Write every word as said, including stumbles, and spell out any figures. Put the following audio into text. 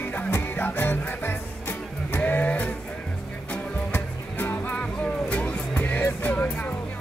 Mira, mira del revés. Yes, pero es que no lo ves, mira abajo tus pies.